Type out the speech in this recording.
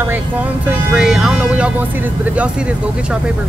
All right, call 23. I don't know when y'all gonna see this, but if y'all see this, go get y'all paper.